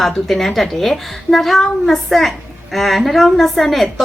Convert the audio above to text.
သူသင်တန်းတက်တယ်။2020အဲ2023။